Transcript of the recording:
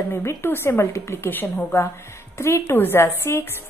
में भी 2 से मल्टीप्लिकेशन होगा। 3 2 ज़ा 6,